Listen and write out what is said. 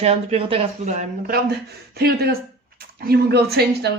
Ja dopiero teraz dodałem, naprawdę tego teraz nie mogę ocenić nawet.